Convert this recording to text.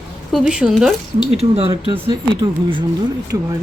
খুবই সুন্দর। এটার মধ্যে আরেকটা আছে, এটাও খুবই সুন্দর, একটু ভারী।